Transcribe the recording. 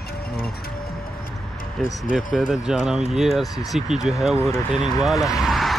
इसलिए पैदल जा रहा हूँ। ये RCC की जो है वो रिटेनिंग वाल है।